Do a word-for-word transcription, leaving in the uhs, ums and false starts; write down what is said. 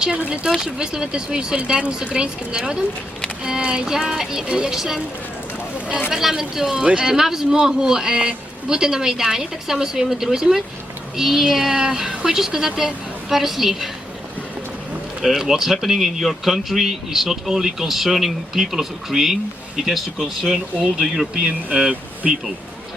Чергу для того, щоб висловити свою солідарність з українським народом. Е, Я, е, як член е, парламенту, е, мав змогу е, бути на Майдані, так само зі своїми друзями. І е, хочу сказати пару слів. Uh, what's happening in your country is not only concerning people of Ukraine, it has to concern all the European uh, people.